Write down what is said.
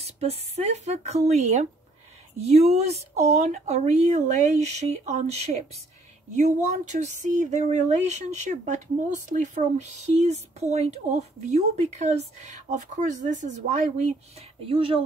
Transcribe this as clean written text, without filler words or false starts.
Specifically use on relationships. You want to see the relationship, but mostly from his point of view, because of course this is why we usually